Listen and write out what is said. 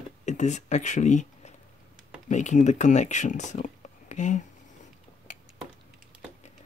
It is actually making the connection. So, okay.